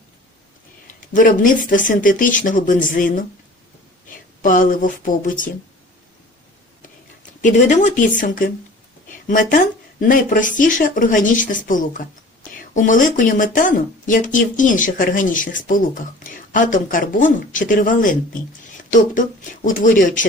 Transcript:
Виробництво синтетичного бензину, паливо в побуті. Підведемо підсумки. Метан – найпростіша органічна сполука. У молекулі метану, як і в інших органічних сполуках, атом карбону чотиривалентний, тобто утворює